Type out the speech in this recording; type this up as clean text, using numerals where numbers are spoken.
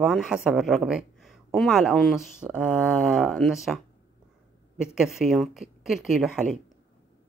طبعا حسب الرغبة، ومعلقة ونص نشا بتكفيهم كل كيلو حليب.